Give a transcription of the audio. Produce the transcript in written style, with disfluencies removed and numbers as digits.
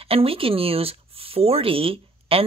And we can use 40 and